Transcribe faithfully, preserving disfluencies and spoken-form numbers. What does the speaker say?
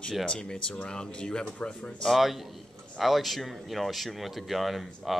Yeah. Teammates around. Do you have a preference? Uh, I like shooting, you know, shooting with the gun and. Uh,